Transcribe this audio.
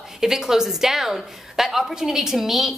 If it closes down, that opportunity to meet